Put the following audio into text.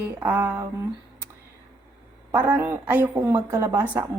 Parang ayokong magkalabasa.